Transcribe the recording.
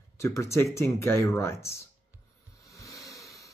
to protecting gay rights.